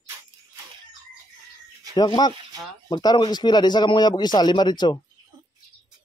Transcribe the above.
Yak mak. Magtarong kag eskwela, di sa ka manguyab og isa, lima ritso.